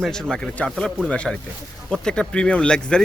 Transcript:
Mention মার্কেটের চারতলা পূর্ণিমা শাড়িতে প্রত্যেকটা প্রিমিয়াম লাক্সারি।